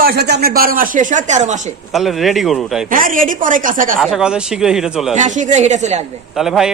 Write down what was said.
বয়স হচ্ছে আপনার 12 মাস শেষ হয় 13 মাসে। তাহলে রেডি গরু টাইপ। হ্যাঁ, রেডি পরে কাছাকাছি। আশা করা যায় শীঘ্রই হিটে চলে আসবে। হ্যাঁ, শীঘ্রই হিটে চলে আসবে। তাহলে ভাই।